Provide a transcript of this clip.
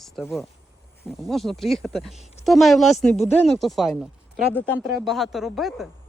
Бо, ну, можна приїхати. Хто має власний будинок, то файно. Правда, там треба багато робити.